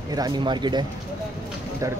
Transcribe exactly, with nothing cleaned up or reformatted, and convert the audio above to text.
ईरानी market है इधर।